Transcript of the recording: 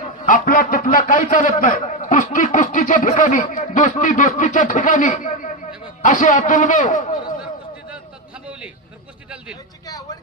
आपला तुपला काही चालत नाही. कुस्ती कुस्तीच्या ठिकाणी, दोस्ती दोस्तीच्या ठिकाणी, असे अतुल भाऊ. कुस्ती जर थांबवली तर कुस्ती त्याला दिली.